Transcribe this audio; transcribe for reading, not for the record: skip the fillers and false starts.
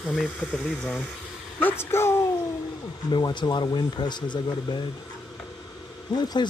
Let me put the leads on. Let's go! I've been watching a lot of WinPress as I go to bed. It only plays